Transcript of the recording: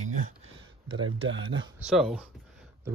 That I've done. So the